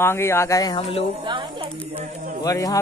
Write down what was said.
आगे आ गए हम लोग और यहाँ।